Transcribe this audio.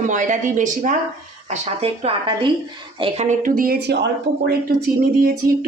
ময়দা দিই বেশিরভাগ, আর সাথে একটু আটা দিই। এখানে একটু দিয়েছি, অল্প করে একটু চিনি দিয়েছি, একটু।